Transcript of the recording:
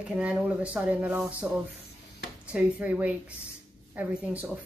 And then all of a sudden, the last sort of 2-3 weeks, everything sort of